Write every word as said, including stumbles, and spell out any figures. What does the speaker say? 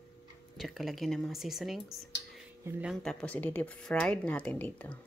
Tsaka lagyan ng mga seasonings. Yan lang. Tapos, i-deep fried natin dito.